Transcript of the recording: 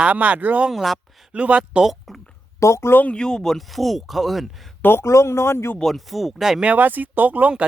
ามารถรองรับ หรือว่าตกลงอยู่บนฟูก เขาเอิ้น ตกลงนอนอยู่บนฟูกได้ แม้ว่าสิตกลงก็